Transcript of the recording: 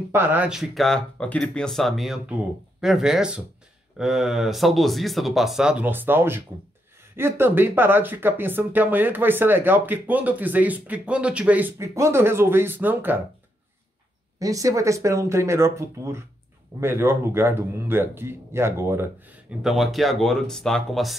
Parar de ficar com aquele pensamento perverso, saudosista do passado, nostálgico. E também parar de ficar pensando que amanhã que vai ser legal, porque quando eu fizer isso, porque quando eu tiver isso, porque quando eu resolver isso. Não, cara. A gente sempre vai estar esperando um trem melhor pro futuro. O melhor lugar do mundo é aqui e agora. Então, aqui e agora eu destaco uma